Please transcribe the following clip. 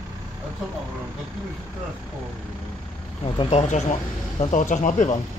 A co mam robić? Do której się teraz położyłem? No ten to chociaż ma dywan.